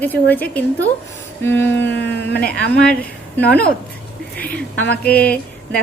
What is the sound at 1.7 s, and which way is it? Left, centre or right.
Speech, left.